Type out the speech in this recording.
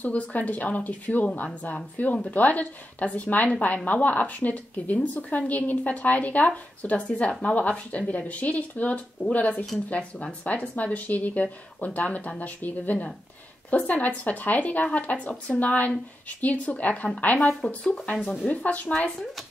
Zuges könnte ich auch noch die Führung ansagen. Führung bedeutet, dass ich meine, bei einem Mauerabschnitt gewinnen zu können gegen den Verteidiger, sodass dieser Mauerabschnitt entweder beschädigt wird oder dass ich ihn vielleicht sogar ein zweites Mal beschädige und damit dann das Spiel gewinne. Christian als Verteidiger hat als optionalen Spielzug, er kann einmal pro Zug ein so ein Ölfass schmeißen.